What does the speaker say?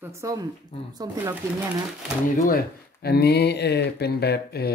ปลือกส้ม ส้มที่เรากินเนี่ยนะ อันนี้ด้วย อันนี้เป็นแบบ